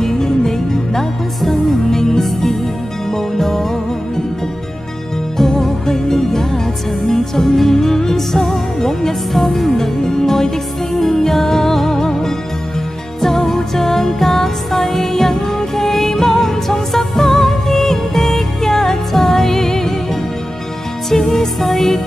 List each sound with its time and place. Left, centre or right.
0.0 s music: centre
5.4 s music: centre
21.1 s music: centre